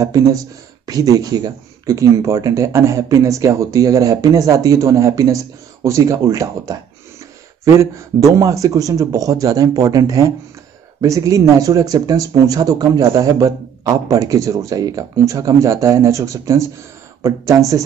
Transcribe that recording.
Happiness भी देखिएगा क्योंकि इंपॉर्टेंट है। अनहैप्पीनेस क्या होती है, अगर हैप्पीनेस आती है तो अनहैप्पीनेस उसी का उल्टा होता है। फिर 2 मार्क्स के क्वेश्चन जो बहुत ज़्यादा इंपॉर्टेंट हैं, basically natural acceptance पूछा तो कम जाता है बट आप पढ़ के जरूर जाइएगा, पूछा कम जाता है natural acceptance but chances.